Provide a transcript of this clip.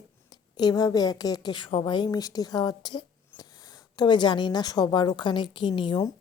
এভাবে একে একে সবাই মিষ্টি খাওয়াচ্ছে। তবে জানি না সবার ওখানে কি নিয়ম।